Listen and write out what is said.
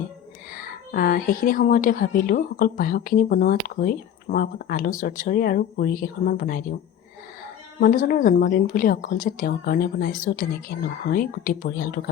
সেইখিনি সময়তে ভাবিলোঁ, অকল পায়সখিনি বনোৱাতকৈ মই অকণ আলু চৰচৰি আৰু পুৰি কেইখনমান বনাই দিওঁ। মানুহজনৰ জন্মদিন বুলি অকল যে তেওঁৰ কাৰণে বনাইছোঁ তেনেকৈ নহয়, গোটেই পৰিয়ালটোৰ।